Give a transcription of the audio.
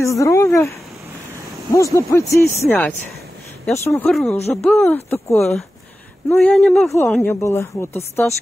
Здоровья. Можно пойти и снять. Я же вам говорю, уже было такое. Но я не могла, не было. Вот Осташки.